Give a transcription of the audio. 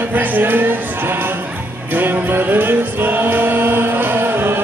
Precious child, your mother's love.